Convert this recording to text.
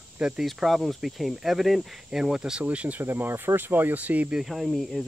That these problems became evident and what the solutions for them are. First of all, you'll see behind me is